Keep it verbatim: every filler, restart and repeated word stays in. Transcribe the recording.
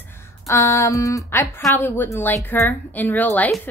Um, I probably wouldn't like her in real life.